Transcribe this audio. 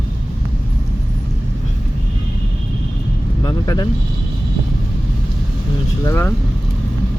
বামে কাটেন, সোজা করেন।